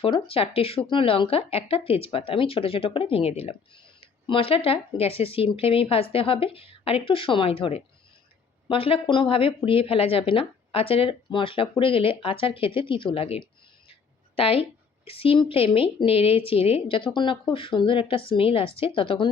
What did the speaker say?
ফোড়ন, 4টে শুকনো লঙ্কা, একটা তেজপাতা আমি ছোটো ছোটো করে ভেঙে দিলাম। মশলাটা গ্যাসের সিম ফ্লেমেই ভাজতে হবে আর একটু সময় ধরে। মশলা কোনোভাবে পুড়িয়ে ফেলা যাবে না। আচারের মশলা পুড়ে গেলে আচার খেতে তিতো লাগে। তাই সিম ফ্লেমে নেড়ে চেড়ে যতক্ষণ না খুব সুন্দর একটা স্মেল আসছে ততক্ষণ।